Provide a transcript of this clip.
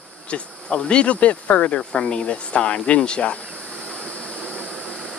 Just a little bit further from me this time, didn't ya?